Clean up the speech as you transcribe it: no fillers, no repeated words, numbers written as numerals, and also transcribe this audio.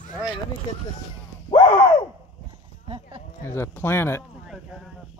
All right, let me get this. There's a planet.